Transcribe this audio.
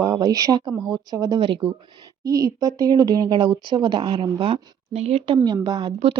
ವೈಶಾಖ ಮಹೋತ್ಸವದವರೆಗೂ. ಈ 27 ದಿನಗಳ ಉತ್ಸವದ ಆರಂಭ ನೈಯಟ್ಟಂ ಎಂಬ ಅದ್ಭುತ.